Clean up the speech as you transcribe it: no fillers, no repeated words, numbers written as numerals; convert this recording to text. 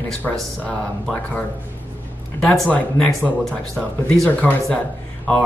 Express Black card. That's like next level type stuff. But these are cards that are